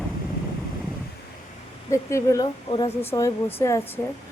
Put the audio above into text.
দেখতেই পেলো ওরা তো সবাই বসে আছে।